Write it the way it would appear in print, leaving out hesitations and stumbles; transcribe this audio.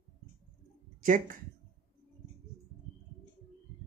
Check.